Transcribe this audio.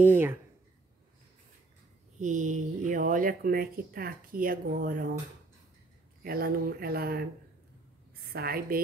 E olha como é que tá aqui agora, ó. Ela não, ela sai bem.